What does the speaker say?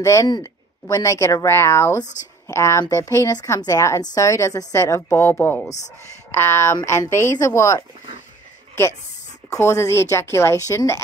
Then when they get aroused, their penis comes out, and so does a set of baubles. And these are what causes the ejaculation.